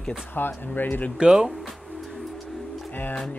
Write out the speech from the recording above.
It's hot and ready to go. And